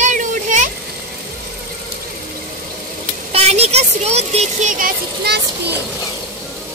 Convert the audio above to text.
Road है, पानी का स्रोत देखिएगा कितना स्पीड।